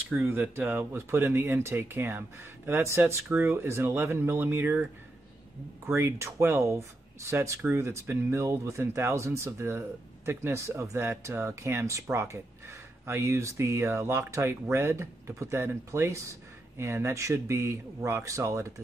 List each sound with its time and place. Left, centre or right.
0.1 s speech: right
5.9 s speech: right